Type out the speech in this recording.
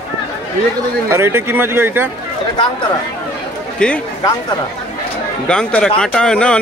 আর এটা কি মাছ গো? এটা গাংতারা। কি? গাংতারা। গাংতারা কাঁটা হয় না?